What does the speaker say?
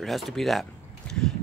It has to be that.